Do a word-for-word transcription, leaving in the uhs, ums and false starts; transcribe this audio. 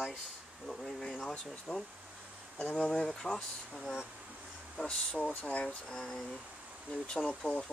It'll look really, really nice when it's done. And then we'll move across. I've uh, got to sort out a new tunnel portal.